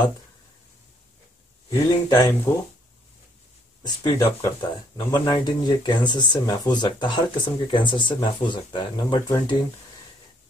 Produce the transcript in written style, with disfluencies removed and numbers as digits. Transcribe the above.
Healing time को speed up करता है। नंबर 19, ये कैंसर से महफूज रखता है, हर किस्म के कैंसर से महफूज रखता है। नंबर 20,